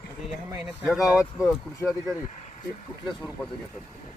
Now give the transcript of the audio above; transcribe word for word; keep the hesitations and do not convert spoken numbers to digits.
म्हणजे ह्या महिन्यात या गावात प- कृषी अधिकारी पीक कुठल्या स्वरूपाचं घेतात?